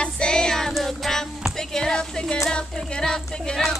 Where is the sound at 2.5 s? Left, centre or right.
Centre.